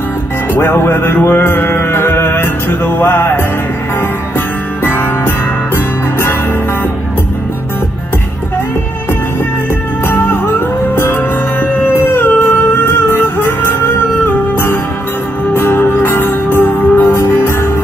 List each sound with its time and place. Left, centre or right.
0.6 s music: left
4.8 s music: left
10.0 s music: left
11.6 s music: left